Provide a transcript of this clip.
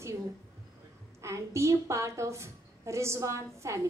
You and be a part of Rizwan family.